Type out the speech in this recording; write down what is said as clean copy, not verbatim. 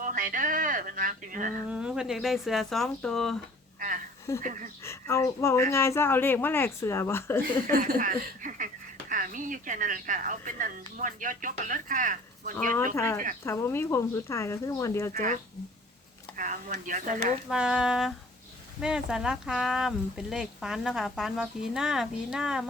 ให้เด้อเพิ่นว่าสิ อืมเพิ่นอยากได้เสือสองตัว ค่ะ เอาเว้าง่ายๆซะเอาเลขมาแลกเสือบ่ ค่ะค่ะ ค่ะมีอยู่แค่นั้นแหละค่ะ เอาเป็นนั่นม้วนเดียวจบไปเลยค่ะม้วน อ๋อ เดียวจบ ถ้า เลยค่ะ ถ้าบ่มีโค้งสุดท้ายก็คือม้วนเดียวจบ ค่ะเอาม้วนเดียว สรุปมาแม่สารคามเป็นเลขฟันนะคะฟันว่าผีหน้าผีหน้า